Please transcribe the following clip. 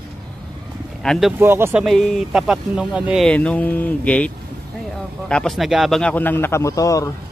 Andun po ako sa may tapat nung ano eh, nung gate. Ay, opo. Tapos nag-aabang ako ng nakamotor.